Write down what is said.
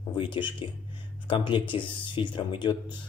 вытяжки. В комплекте с фильтром идет